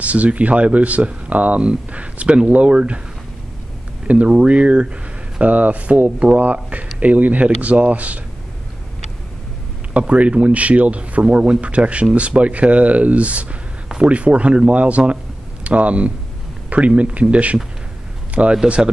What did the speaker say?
Suzuki Hayabusa. It's been lowered in the rear, full Brock Alien head exhaust, upgraded windshield for more wind protection. This bike has 4,400 miles on it. Pretty mint condition. It does have a